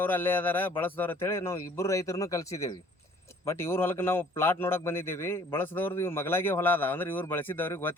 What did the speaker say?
ಅವ್ರು ಅಲ್ಲೇ ಅದಾರ, ಬಳಸ್ದವ್ರು ಅಂತೇಳಿ ನಾವು ಇಬ್ಬರು ರೈತರನ್ನು ಕಲ್ಸಿದ್ದೇವೆ. ಬಟ್ ಇವ್ರ ಹೊಲಕ್ಕೆ ನಾವು ಪ್ಲಾಟ್ ನೋಡಕ್ ಬಂದಿದ್ದೀವಿ. ಬಳಸದವ್ರದ್ದು ಇವ್ರ ಮಗಲಾಗೆ ಹೊಲ ಅದ ಅಂದ್ರೆ ಇವ್ರು ಬಳಸಿದವ್ರಿಗೆ.